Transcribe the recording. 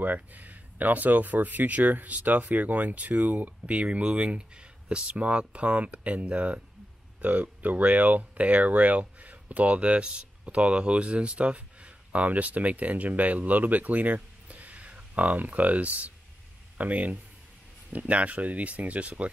And also for future stuff, we are going to be removing the smog pump and the rail, the air rail, with all this, with all the hoses and stuff, just to make the engine bay a little bit cleaner. Because I mean, naturally these things just look like